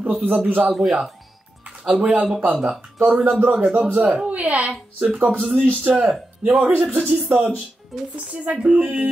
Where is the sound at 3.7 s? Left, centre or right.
Right.